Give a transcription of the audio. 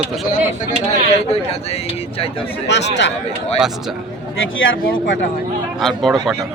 পাঁচটা। পাঁচটা। দেখি আর বড় কয়টা হয়। আর বড় কটা?